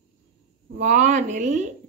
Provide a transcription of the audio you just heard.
வானில்.